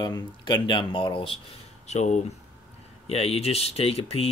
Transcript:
Gundam models. So yeah, you just take a piece.